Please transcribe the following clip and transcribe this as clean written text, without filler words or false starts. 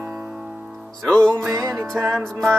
So many times my